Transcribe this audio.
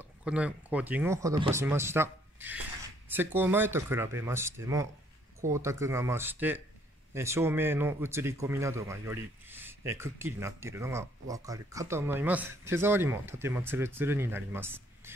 このコーティングを施しました。施工前と比べましても光沢が増して、照明の映り込みなどがよりくっきりなっているのがわかるかと思います。手触りもとてもツルツルになります。